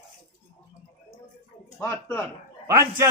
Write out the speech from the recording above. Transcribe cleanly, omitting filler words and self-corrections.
72.